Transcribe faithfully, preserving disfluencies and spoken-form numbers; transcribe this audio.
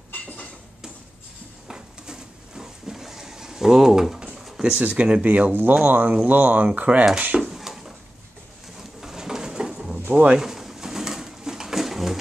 Oh, this is gonna be a long, long crash. Oh boy. Oh.